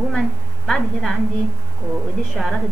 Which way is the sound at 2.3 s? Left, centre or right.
Centre.